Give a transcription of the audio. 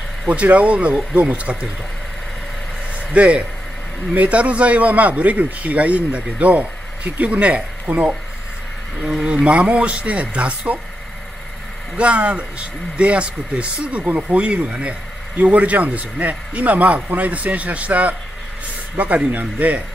こちらをどうも使ってると。で、メタル材はまあブレーキの効きがいいんだけど、結局ね、この摩耗してダストが出やすくて、すぐこのホイールがね、汚れちゃうんですよね。今まあこの間洗車したばかりなんで。